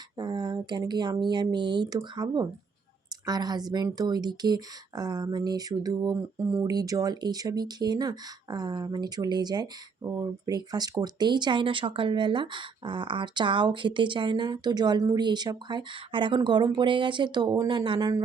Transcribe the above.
কেন কি আমি আর মেয়েই তো খাবো, আর হাজব্যান্ড তো ওইদিকে মানে শুধু ও মুড়ি জল এইসবই খেয়ে না মানে চলে যায়। ও ব্রেকফাস্ট করতেই চায় না সকালবেলা, আর চাও খেতে চায় না, তো জল মুড়ি এইসব খায়। আর এখন গরম পড়ে গেছে, তো ও না নানান।